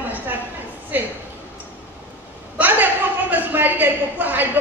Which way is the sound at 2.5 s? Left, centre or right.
Right.